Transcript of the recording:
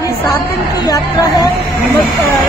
ये 7 दिन की यात्रा है।